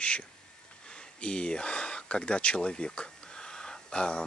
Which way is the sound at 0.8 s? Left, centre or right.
Left.